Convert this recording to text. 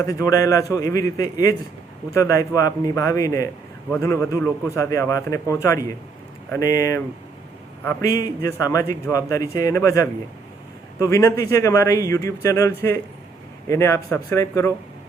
જોડાયેલા છો, એવી રીતે એ જ ઉત્તરદાયિત્વ આપ નિભાવીને વધુને વધુ લોકો સાથે આ વાતને પહોંચાડીએ અને આપણી જે સામાજિક જવાબદારી છે એને બજાવીએ. તો વિનંતી છે કે મારી યુટ્યુબ ચેનલ છે એને આપ સબસ્ક્રાઈબ કરો.